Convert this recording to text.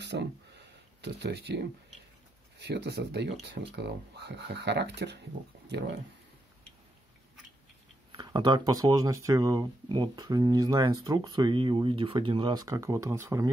То есть все это создает, я бы сказал, характер его героя. А так, по сложности, вот не зная инструкцию и увидев один раз, как его трансформировать.